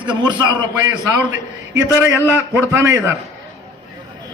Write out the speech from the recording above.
3,000 ರೂಪಾಯಿ, 1,000, ಈ ಥರ ಎಲ್ಲ ಕೊಡ್ತಾನೆ ಇದ್ದಾರೆ.